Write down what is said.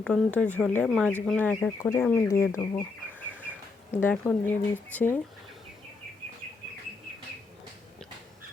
ফুটন্ত ঝোলে মাছগুলো এক এক করে আমি দিয়ে দেবো। দেখো দিয়ে দিচ্ছি।